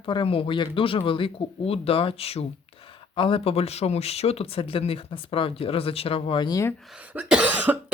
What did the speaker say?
Перемогу, як дуже велику удачу. Але по большому счету це для них насправді розочарування.